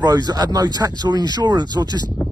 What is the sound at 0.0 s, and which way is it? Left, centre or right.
Speech, right.